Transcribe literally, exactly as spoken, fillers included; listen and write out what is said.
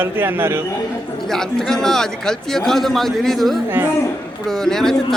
కల్తీ అన్నారు. ఇది అంతకన్నా అది కల్తీ కాదో మాకు తెలియదు. ఇప్పుడు నేనైతే.